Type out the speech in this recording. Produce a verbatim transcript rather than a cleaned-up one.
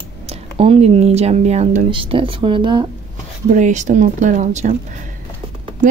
Onu dinleyeceğim bir yandan işte. Sonra da buraya işte notlar alacağım.